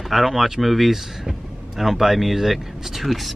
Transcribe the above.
I don't watch movies. I don't buy music. It's too